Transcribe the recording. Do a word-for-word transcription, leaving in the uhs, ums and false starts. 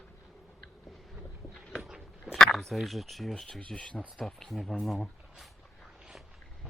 Trzeba zajrzeć, czy jeszcze gdzieś nadstawki nie walnąłem.